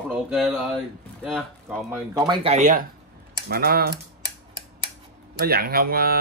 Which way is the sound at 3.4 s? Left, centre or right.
Right.